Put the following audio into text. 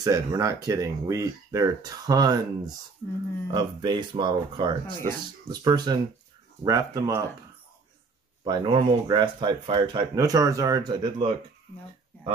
Said, we're not kidding. There are tons of base model cards. Oh, yeah. This person wrapped them up by normal, grass type, fire type. No Charizards. I did look. Nope. Yeah.